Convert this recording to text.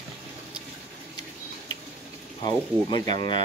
เผาขูดมันจะงา